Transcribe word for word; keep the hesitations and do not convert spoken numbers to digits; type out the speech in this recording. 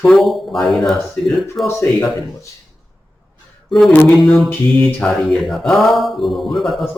마이너스 일 플러스 a가 되는 거지. 그럼 여기 있는 b 자리에다가 요 놈을 갖다 써.